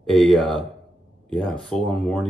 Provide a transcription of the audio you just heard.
A yeah, full-on warning.